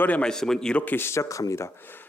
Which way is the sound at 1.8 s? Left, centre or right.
Left.